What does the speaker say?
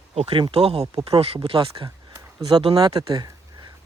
Окрім того, попрошу, будь ласка, задонатити.